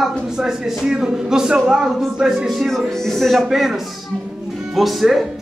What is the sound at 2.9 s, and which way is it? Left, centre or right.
Music, centre.